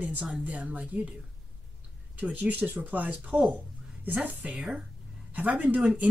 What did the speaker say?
On them like you do. To which Eustace replies, Pole, is that fair? Have I been doing